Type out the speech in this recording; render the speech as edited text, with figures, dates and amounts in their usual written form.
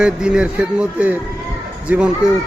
দিনের খেদমতে জীবনকে।